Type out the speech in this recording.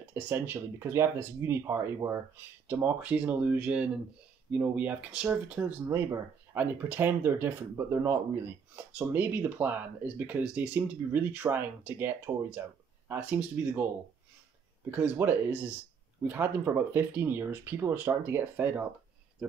Essentially, because we have this uniparty where democracy is an illusion and, you know, we have Conservatives and Labour, and they pretend they're different, but they're not really. So maybe the plan is because they seem to be really trying to get Tories out. That seems to be the goal. Because what it is, is we've had them for about 15 years. People are starting to get fed up. They're